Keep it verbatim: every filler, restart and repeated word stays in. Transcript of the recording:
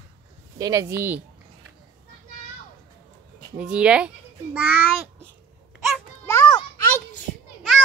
Đây là gì? Là gì đấy? Bye. No, H.